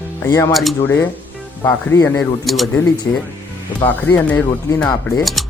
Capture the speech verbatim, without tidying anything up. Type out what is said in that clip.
અહીંયા મારી જોડે ભાખરી અને રોટલી વધેલી છે, તો ભાખરી અને રોટલીના આપણે.